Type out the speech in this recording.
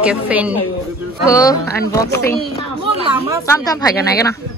Caffeine. Ko unboxing. Tam tam phaikha naigana.